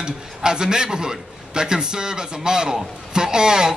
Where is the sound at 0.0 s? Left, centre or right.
Centre.